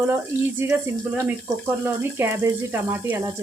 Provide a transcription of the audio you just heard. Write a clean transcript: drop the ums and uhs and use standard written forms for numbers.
ఈజీగా సింపుల్గా మీకు కుక్కర్లోని క్యాబేజీ టమాటీ ఎలా